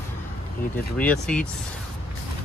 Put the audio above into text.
Heated rear seats.